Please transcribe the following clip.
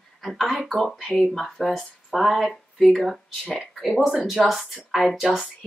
And I got paid my first 5-figure check. It wasn't just I just